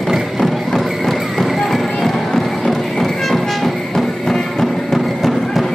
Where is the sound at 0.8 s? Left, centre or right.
Centre.